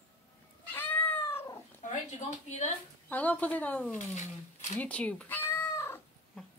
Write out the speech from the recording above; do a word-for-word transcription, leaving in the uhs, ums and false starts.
Alright, you gonna feed it? I'm gonna put it on YouTube.